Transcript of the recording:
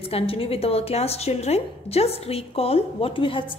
Let's continue with our class, children. Just recall what we had